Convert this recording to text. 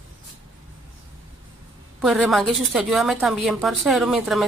Pues remangue si usted ayúdame también, parcero, mientras me